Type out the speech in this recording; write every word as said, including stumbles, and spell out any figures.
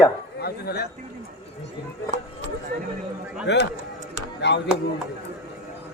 जाऊ दे.